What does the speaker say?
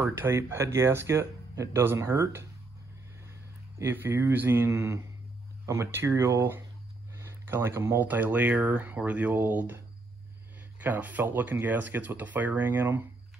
Type head gasket, it doesn't hurt. If you're using a material kind of like a multi-layer or the old kind of felt looking gaskets with the fire ring in them,